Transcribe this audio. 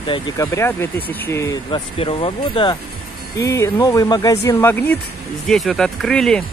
Декабря 2021 года. И новый магазин «Магнит» здесь вот открыли.